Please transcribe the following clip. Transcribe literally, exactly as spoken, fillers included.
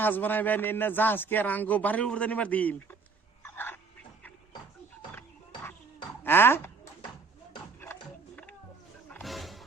জাহাজ বানাইবেন এনে জাহাজ কি আর আঙ্গো বাড়ির উপর নিবার দিন? হ্যাঁ।